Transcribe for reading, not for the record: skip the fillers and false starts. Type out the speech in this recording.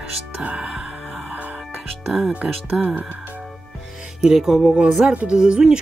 Cá está, cá está, cá está. Irei gozar todas as unhas.